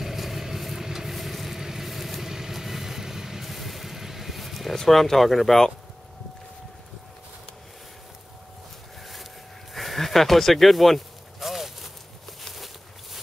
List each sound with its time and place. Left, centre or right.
0.0 s vehicle: centre
1.6 s vehicle: centre
1.9 s vehicle: centre
4.8 s speech: centre
9.0 s a sound: centre
9.8 s speech: centre
11.3 s a sound: centre